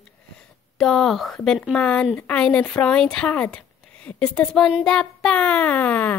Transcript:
Doch wenn man einen Freund hat, ist das wunderbar.